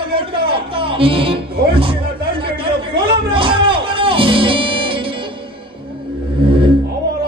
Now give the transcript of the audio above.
ಗುಂಡಿನ ದಂಡು ಹಿಡಿಯೋ ಗುಲಾಮರವರು. ಅವರ.